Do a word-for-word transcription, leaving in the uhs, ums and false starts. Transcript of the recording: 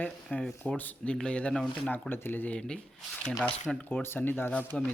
Codes దీంట్లో ఏదైనా ఉంటే నాకు కూడా తెలియజేయండి. నేను రాసుకున్న కోడ్స్ అన్నీ దాదాపుగా మీ.